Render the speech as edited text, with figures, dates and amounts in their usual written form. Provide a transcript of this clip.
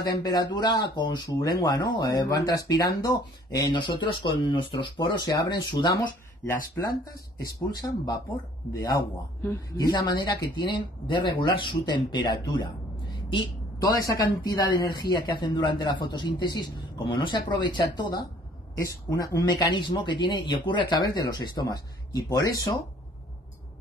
Temperatura con su lengua, ¿no? Van transpirando, nosotros con nuestros poros se abren, sudamos. Las plantas expulsan vapor de agua y es la manera que tienen de regular su temperatura. Y toda esa cantidad de energía que hacen durante la fotosíntesis, como no se aprovecha toda, es un mecanismo que tiene y ocurre a través de los estomas. Y por eso